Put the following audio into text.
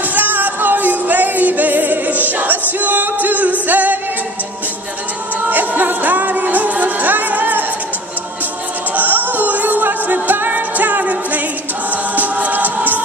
Die for you, baby, but you won't do the same. If my body was a fire, oh, you watch me burn down in flames.